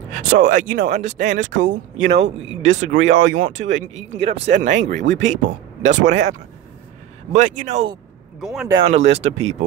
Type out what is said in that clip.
So, you know, understand it's cool. You know, you disagree all you want to, and you can get upset and angry. We people. That's what happened. But, you know, going down the list of people,